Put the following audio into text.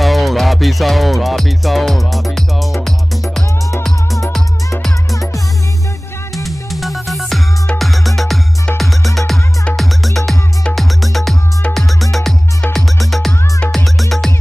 Sound, Papi sound, Papi sound, Papi sound.